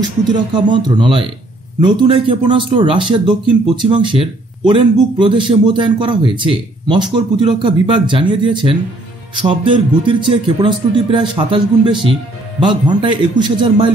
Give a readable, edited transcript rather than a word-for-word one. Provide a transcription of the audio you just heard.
প্রতিরক্ষা মন্ত্রণালয়। নতুন এই ক্ষেপণাস্ত্র রাশিয়ার দক্ষিণ পশ্চিমাংশের ওরেনবুর্গ প্রদেশে মোতায়েন করা হয়েছে। মস্কোর প্রতিরক্ষা বিভাগ জানিয়ে দিয়েছেন, শব্দের গতির চেয়ে ক্ষেপণাস্ত্রটি প্রায় 27 গুণ বেশি বা ঘন্টায় 21,000 মাইল।